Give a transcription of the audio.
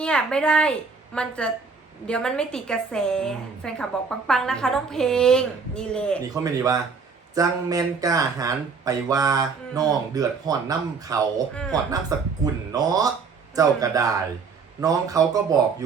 ยบไม่ได้ มันจะเดี๋ยวมันไม่ติดกระแส แฟนคลับบอกปังๆนะคะ น้องเพลง นี่แหละ นี่คอมเมนต์นี้ว่า จังแมนกล้าหาญไปว่าน้องเดือดห่อนน้ำเขาหอดน้ำสกุลเนาะเจ้ากระไดน้องเขาก็บอกอยู่